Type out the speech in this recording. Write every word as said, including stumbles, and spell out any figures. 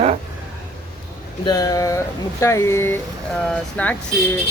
இந்த மிட்டாய், ஸ்நாக்ஸு.